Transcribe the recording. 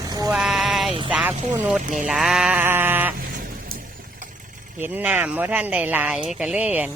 กล้วยสาคูนุชนี่ล่ะ เห็นน้ำบ่ทันได้หลายก็เลย